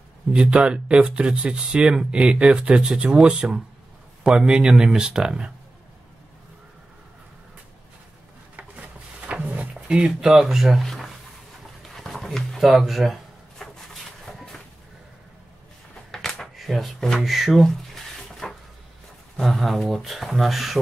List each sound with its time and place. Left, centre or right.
0.3 s speech: centre
9.3 s a sound: right
10.2 s speech: centre
11.9 s dog: centre
12.6 s a sound: centre
16.1 s a sound: centre
16.5 s speech: centre
18.4 s cupboard open or close: centre
19.3 s speech: centre